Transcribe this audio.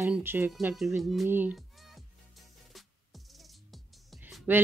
And connected with me. Very.